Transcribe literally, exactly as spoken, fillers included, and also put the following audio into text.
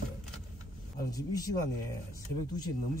아니, 지금 이 시간에 새벽 두 시에 너무.